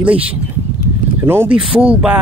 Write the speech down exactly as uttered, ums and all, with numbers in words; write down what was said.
So don't be fooled by